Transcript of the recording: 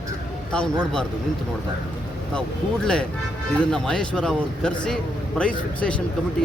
ತಾವು ನೋಡಬಾರ್ದು, ನಿಂತು ನೋಡಬಾರ್ದು. ತಾವು ಕೂಡಲೇ ಇದನ್ನು ಮಹೇಶ್ವರ ಅವರು ಕರೆಸಿ price fixation committee.